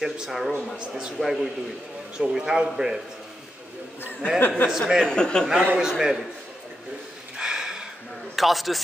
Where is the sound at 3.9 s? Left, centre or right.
Left.